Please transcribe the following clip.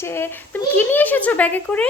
তুমি কি নিয়ে এসেছো ব্যাগে করে?